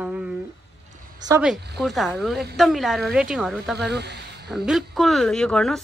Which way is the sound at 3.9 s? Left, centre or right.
Right.